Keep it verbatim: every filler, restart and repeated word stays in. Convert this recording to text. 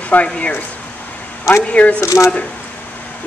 Five years. I'm here as a mother.